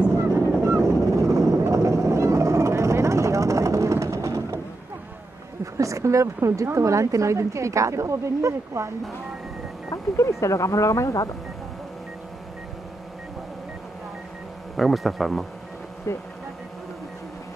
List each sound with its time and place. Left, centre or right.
0.3 s honk: right
1.2 s vehicle: right
5.8 s a woman's voice: right
9.8 s speech: left
14.8 s speech: centre
16.1 s hum: left